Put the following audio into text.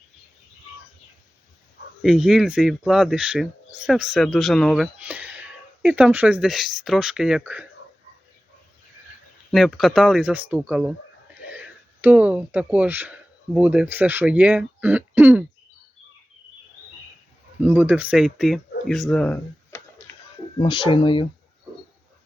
І гільзи, і вкладиші. Все-все дуже нове. І там щось десь трошки як не обкатали і застукало. То також буде все, що є. Буде все йти із машиною.